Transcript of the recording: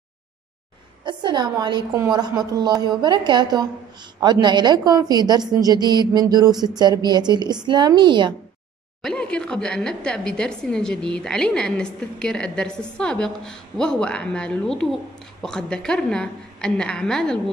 السلام عليكم ورحمة الله وبركاته. عدنا إليكم في درس جديد من دروس التربية الإسلامية. ولكن قبل أن نبدأ بدرسنا الجديد علينا أن نستذكر الدرس السابق وهو أعمال الوضوء، وقد ذكرنا أن أعمال الوضوء.